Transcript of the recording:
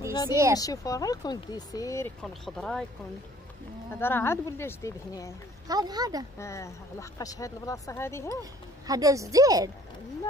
غادي نشوفوا غير يكون dessert، يكون الخضرة، يكون هذا راه عاد ولا جديد هنا. هذا على حقاش هاد البلاصة هذه. هذا جديد. لا.